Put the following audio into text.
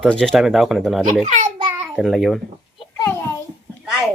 तर जस्ट आम्ही दवाखान्यातून आलेलो आहे त्यांना घेऊन. काय?